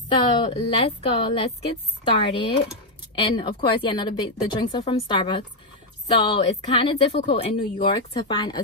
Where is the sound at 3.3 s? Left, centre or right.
Centre.